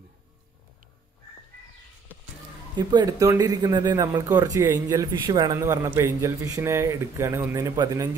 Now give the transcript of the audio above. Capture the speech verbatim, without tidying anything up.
ഇപ്പോൾ എടുത്തുകൊണ്ടിരിക്കുന്നത് നമ്മൾക്ക് കുറച്ച് ഏഞ്ചൽ ഫിഷ് വേണമെന്ന് പറഞ്ഞപ്പോൾ ഏഞ്ചൽ ഫിഷിനെ എടുക്കുകയാണ്. ഒന്നിന് പതിനഞ്ച്.